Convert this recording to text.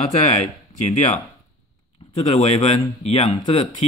那再来减掉这个的微分一样，这个 t。